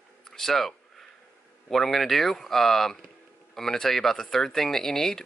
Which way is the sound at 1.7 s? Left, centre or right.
Centre.